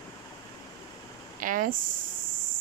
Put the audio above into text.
S.